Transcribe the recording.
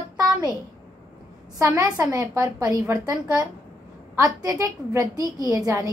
में समय समय पर परिवर्तन कर अत्यधिक वृद्धि किए जाने।